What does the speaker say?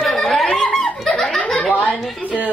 1, 2.